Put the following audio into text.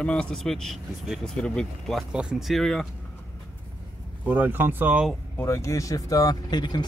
Master switch. This vehicle's fitted with black cloth interior, auto console, auto gear shifter, heated.